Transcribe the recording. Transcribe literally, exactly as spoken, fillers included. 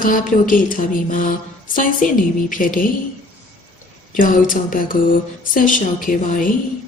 ကားပြောခဲ့ကြပြီးမှ ဆိုင်စစ်နေပြီဖြစ်တယ်။ရွာဦးကျောင်းဘက်ကိုဆက်လျှောက်ခဲ့ပါတယ်။